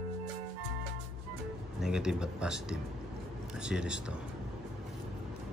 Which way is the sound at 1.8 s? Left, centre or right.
Centre.